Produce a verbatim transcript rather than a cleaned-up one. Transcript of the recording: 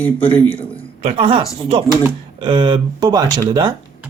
Перевірили. Так, ага, стоп. Виник Е, побачили, да?